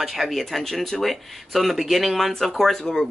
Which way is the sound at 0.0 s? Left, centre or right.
Centre.